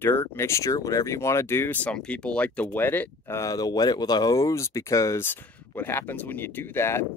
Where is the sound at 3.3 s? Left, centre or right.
Left.